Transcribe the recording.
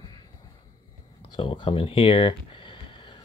So we'll come in here.